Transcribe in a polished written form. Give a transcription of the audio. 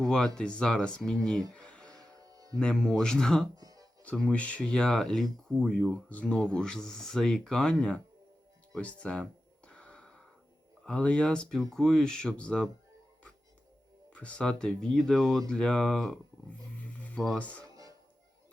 Спілкуватись зараз мені не можна, тому що я лікую знову ж заїкання. Ось це. Але я спілкуюсь, щоб записати відео для вас.